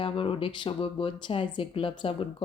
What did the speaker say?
আমার অনেক সময় মন চায় যে গোলাপ জামুন।